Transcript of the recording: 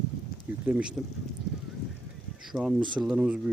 Yüklemiştim. Şu an mısırlarımız büyüyor.